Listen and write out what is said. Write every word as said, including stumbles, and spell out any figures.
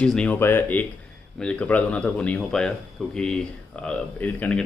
चीज़ नहीं हो पाया। एक मुझे कपड़ा धोना था वो नहीं हो पाया क्योंकि एडिट करने के।